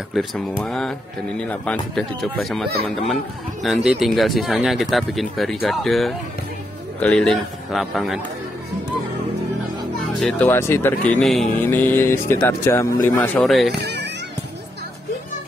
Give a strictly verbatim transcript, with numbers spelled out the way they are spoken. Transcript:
Clear semua, dan ini lapangan sudah dicoba sama teman-teman. Nanti tinggal sisanya kita bikin barikade keliling lapangan. Situasi terkini ini sekitar jam lima sore.